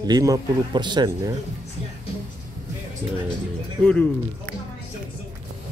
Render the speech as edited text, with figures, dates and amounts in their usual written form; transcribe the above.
50% ya. Nah, ini. Waduh.